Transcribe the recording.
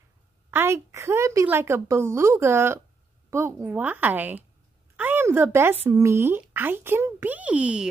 I could be like a beluga, but why? I am the best me I can be.